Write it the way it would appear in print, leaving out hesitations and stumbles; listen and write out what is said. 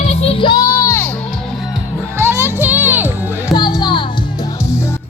পেরেছি, জয় পেরেছি ইনশাআল্লাহ।